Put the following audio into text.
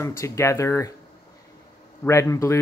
Together, red and blue.